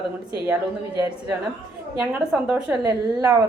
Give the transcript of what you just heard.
അതുകൊണ്ട് ചെയ്യാലോ എന്ന് വിചാരിച്ചിട്ടാണ്. ഞങ്ങളുടെ സന്തോഷമല്ലേ എല്ലാവർക്കും.